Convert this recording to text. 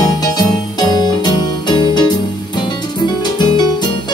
(no speech)